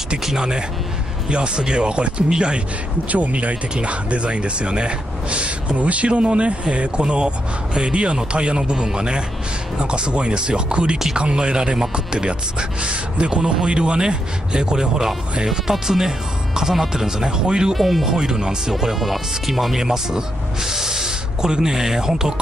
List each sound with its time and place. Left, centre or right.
0.4 s speech: right
3.1 s speech: right
5.8 s speech: right
15.4 s speech: centre
17.7 s speech: centre
18.0 s speech: centre
18.7 s speech: centre
19.8 s speech: centre